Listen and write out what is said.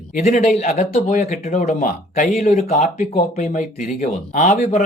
ഇതിനിടയിൽ അകത്തുപോയ കെട്ടിട ഉടമ കയ്യിലൊരു കാപ്പിക്കോപ്പയുമായി തിരികെ വന്നു. ആവി.